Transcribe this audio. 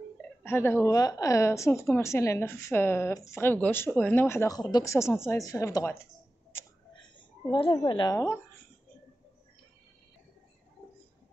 هذا هو centre commercial اللي عندنا في rive gauche، وعندنا واحد آخر Docks 76 في rive droite. Voilà voilà.